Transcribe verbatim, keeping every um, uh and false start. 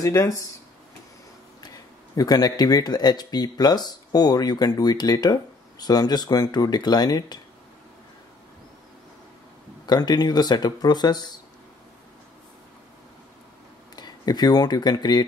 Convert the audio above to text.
Residence. You can activate the H P plus or you can do it later. So I'm just going to decline it. Continue the setup process. If you want, you can create